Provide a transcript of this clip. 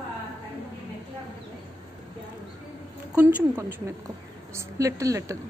కొంచెం కొంచెం ఎత్తుకో, లిటిల్ లిటిల్.